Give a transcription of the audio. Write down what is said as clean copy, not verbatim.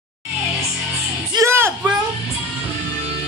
Yeah, bro.